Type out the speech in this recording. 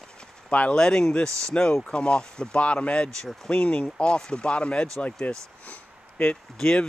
By letting this snow come off the bottom edge or cleaning off the bottom edge like this, it gives